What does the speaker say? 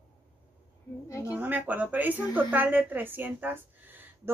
No me acuerdo, pero hice un total de 300.